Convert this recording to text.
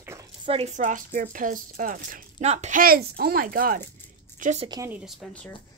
Freddy Frostbeard Pez, not Pez, oh my god, just a candy dispenser.